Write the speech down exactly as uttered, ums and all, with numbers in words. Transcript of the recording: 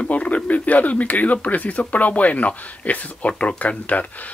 Remediar el mi querido Preciso, pero bueno, ese es otro cantar.